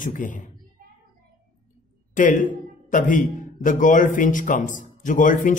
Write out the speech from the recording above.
चुके हैं। टिल तभी the goldfinch comes, जो गोल्डफिंच।